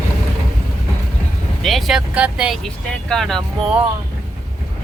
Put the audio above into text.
ದೇಶದ ಕತೆ ಇಷ್ಟೇ ಕಣಮ್ಮೋ.